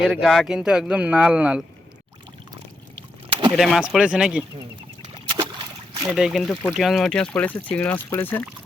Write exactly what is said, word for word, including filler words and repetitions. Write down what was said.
এর গা কিন্তু একদম নাল নাল। এটা মাছ পড়েছে নাকি? এটাই কিন্তু পুঁটি মাছ মুটি মাছ পড়েছে, চিংড়ি মাছ পড়েছে।